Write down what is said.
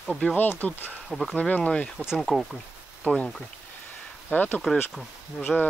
Оббивал тут обыкновенной оцинковкой, тоненькой. А эту крышку уже